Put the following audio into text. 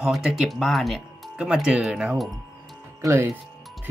พอจะเก็บบ้านเนี่ยก็มาเจอนะครับผม ก็เลย